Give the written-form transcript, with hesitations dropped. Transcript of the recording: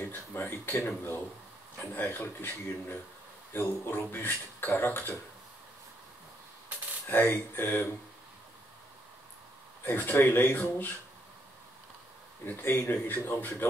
Maar ik ken hem wel. En eigenlijk is hij een heel robuust karakter. Hij heeft twee levens. En het ene is in Amsterdam.